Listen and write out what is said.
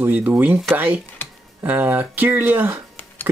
Do Inkai, Kirlia,